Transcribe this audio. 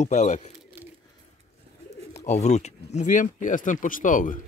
Supełek. O, wróć. Mówiłem, jestem pocztowy.